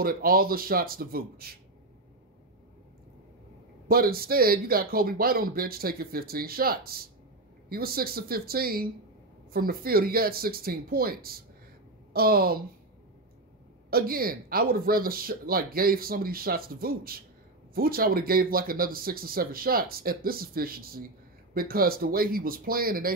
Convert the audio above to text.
All the shots to Vooch. But instead, you got Coby White on the bench taking 15 shots. He was 6 of 15 from the field. He got 16 points. Again, I would have rather gave some of these shots to Vooch. Vooch, I would have gave like another 6 or 7 shots at this efficiency because the way he was playing and they